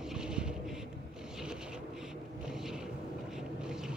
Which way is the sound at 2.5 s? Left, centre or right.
Centre.